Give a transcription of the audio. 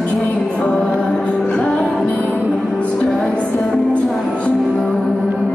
Came for. Lightning strikes every time she moves.